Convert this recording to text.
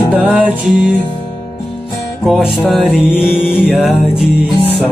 Cidade gostaria de.